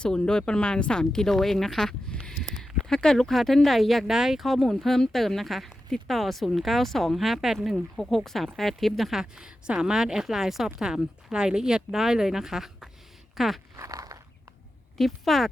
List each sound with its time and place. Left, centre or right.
0.0 s speech: centre
2.3 s a sound: centre
2.8 s speech: centre
4.0 s speech: centre
4.4 s speech: centre
7.9 s speech: centre
9.1 s speech: centre
13.3 s zipper: centre
14.9 s speech: centre